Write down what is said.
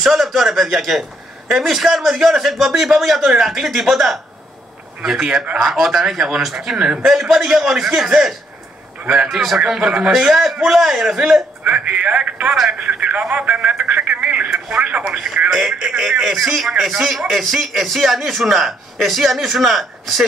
Μισό λεπτό ρε παιδιά και εμείς κάνουμε 2 ώρες εκπομπή, είπαμε για τον Ηρακλή τίποτα. Γιατί όταν έχει αγωνιστική είναι. Λοιπόν είχε αγωνιστική χθες. Ο Ηρακλής ακόμα προετοιμασία. Η ΑΕΚ πουλάει ρε φίλε. Η ΑΕΚ τώρα έπεσε στη Γάμα, δεν έπαιξε και μίλησε χωρίς αγωνιστική. Εσύ αν ήσουνα σε